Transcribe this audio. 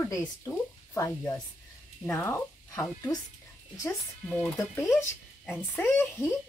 Days to 5 years. Now, how to just move the page and say he.